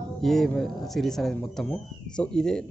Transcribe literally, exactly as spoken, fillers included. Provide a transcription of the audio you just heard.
ఏ series అనేది మొత్తము. So ఇదే.